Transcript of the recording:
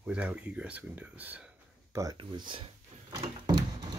without egress windows, but with